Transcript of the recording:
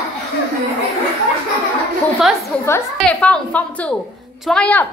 Who first? Who first? Okay, Phong, Phong two. Try up.